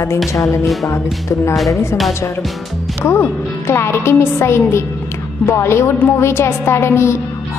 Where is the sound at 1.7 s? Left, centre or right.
Left.